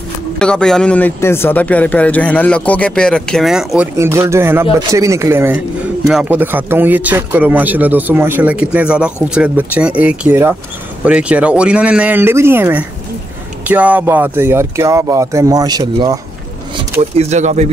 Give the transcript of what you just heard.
जगह पे यार इन्होंने इतने ज़्यादा प्यारे प्यारे जो है ना लकों के पेड़ रखे हुए हैं और इधर जो है ना बच्चे भी निकले हुए हैं। मैं आपको दिखाता हूँ, ये चेक करो माशाल्लाह दोस्तों, माशाल्लाह कितने ज़्यादा खूबसूरत बच्चे हैं। एक ये रहा और एक ये रहा, और इन्होंने नए अंडे भी दिए हुए हैं। क्या बात है यार, क्या बात है माशाल्लाह। और इस जगह पे भी।